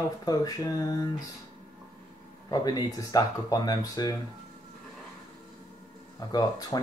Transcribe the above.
Health potions. Probably need to stack up on them soon. I've got